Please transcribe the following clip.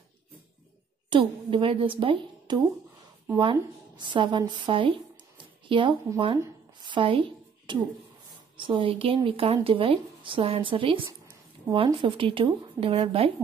2. Divide this by 2, 1 7 5. Here 1 5 2. So again we can't divide. So answer is 152 divided by